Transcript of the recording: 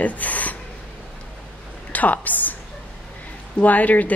Tops. Wider